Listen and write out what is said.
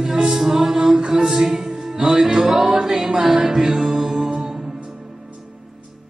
Io sono così, non ritorni mai più.